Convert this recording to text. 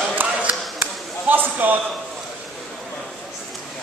Pass the guard.